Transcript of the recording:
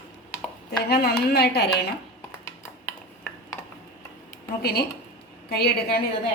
തേങ്ങ നന്നായിട്ട് അരയണം. നമുക്കിനി കൈയെടുക്കാൻ ഇതൊന്ന്.